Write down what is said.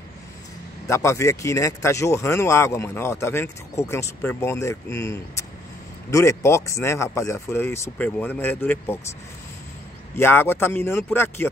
Dá pra ver aqui, né, que tá jorrando água, mano. Ó, tá vendo que coloquei um Super Bonder, um Durepox, né, rapaziada? Furei Super Bonder, mas é Durepox. E a água tá minando por aqui, ó.